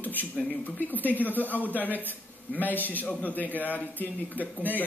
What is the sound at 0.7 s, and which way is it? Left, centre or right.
Speech, left.